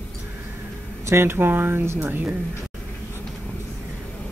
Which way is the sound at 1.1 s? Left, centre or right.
Right.